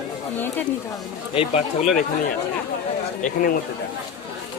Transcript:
মেয়েদের নিতে হবে না। এই বাচ্চাগুলোর এখানেই আছে, এখানের মধ্যে দেখ।